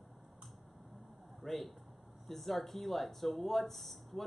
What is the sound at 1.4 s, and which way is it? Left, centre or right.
Speech, centre.